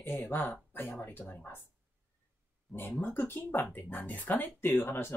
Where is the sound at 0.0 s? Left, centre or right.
Left.